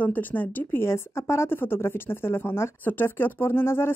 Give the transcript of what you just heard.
Ortodontyczne, GPS, aparaty fotograficzne w telefonach, soczewki odporne na zarys.